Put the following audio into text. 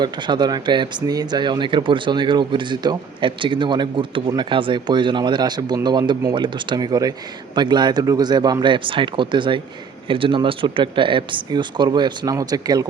একটা সাধারণ একটা অ্যাপস নিয়ে, যাই অনেকের পরিচিত অনেকের অপরিচিত। অ্যাপটি কিন্তু অনেক গুরুত্বপূর্ণ কাজে প্রয়োজন। আমাদের আসে বন্ধু বান্ধব মোবাইলে দুষ্টামি করে বা গ্যালারিতে ঢুকে যায় বা আমরা অ্যাপস হাইড করতে চাই, এর জন্য আমরা ছোট্ট একটা অ্যাপস ইউজ করবো। অ্যাপসের নাম হচ্ছে।